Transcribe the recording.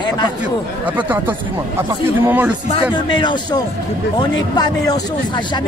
Attends, excuse-moi. À partir du moment où le système... Pas de Mélenchon. On n'est pas Mélenchon, on sera jamais.